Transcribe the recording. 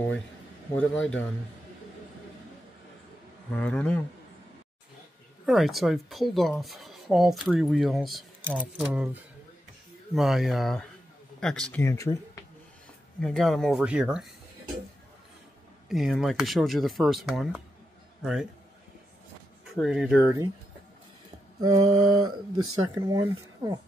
Boy, what have I done? I don't know. Alright, so I've pulled off all three wheels off of my Xgantry, and I got them over here. And like I showed you the first one, right? Pretty dirty. The second one, oh,